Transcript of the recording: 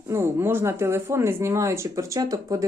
Ну, можна телефон, не знімаючи перчаток, подивитися.